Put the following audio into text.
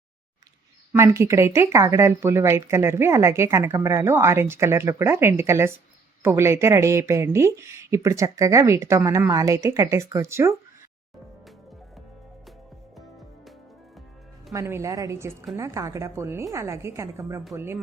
మనకి ఇక్కడైతే కాగడాల పూలు వైట్ కలర్వి, అలాగే కనకాంబరాలు ఆరెంజ్ కలర్లో కూడా రెండు కలర్స్ పువ్వులు అయితే రెడీ అయిపోయాయండి. ఇప్పుడు చక్కగా వీటితో మనం మాల అయితే కట్టేసుకోవచ్చు. మనం ఇలా రెడీ చేసుకున్న కాగడా పూల్ని అలాగే కనకాంబరం పూల్ని.